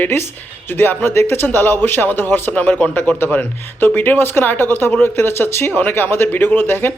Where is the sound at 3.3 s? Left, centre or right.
Left.